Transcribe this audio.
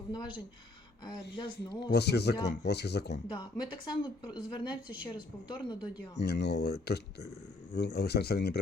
Повноважень для зносу. У вас є закон, у вас є закон. Да. Ми так само звернемося ще раз повторно до ДІА. Ні, ну, то, а ви самі не.